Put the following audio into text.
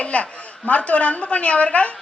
இல்லை. மருத்துவர் அன்புமணி அவர்கள்.